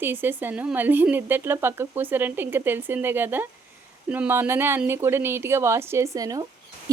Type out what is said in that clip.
తీసేసాను. మళ్ళీ నిద్దట్లో పక్కకు పూసారంటే ఇంకా తెలిసిందే కదా. మొన్ననే అన్నీ కూడా నీట్గా వాష్ చేశాను.